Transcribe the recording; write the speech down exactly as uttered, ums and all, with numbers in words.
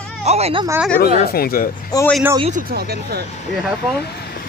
Oh wait, never mind. I got Where those earphones at? Oh wait, no, YouTube talk in the front. Your headphones?